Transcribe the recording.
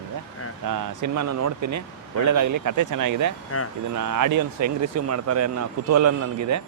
ಸಿನಿಮಾನ ನೋಡ್ತೀನಿ, ಒಳ್ಳೇದಾಗಲಿ. ಕತೆ ಚೆನ್ನಾಗಿದೆ. ಇದನ್ನ ಆಡಿಯನ್ಸ್ ಹೆಂಗ್ ರಿಸೀವ್ ಮಾಡ್ತಾರೆ ಅನ್ನೋ ಕುತೂಹಲ ನನಗಿದೆ.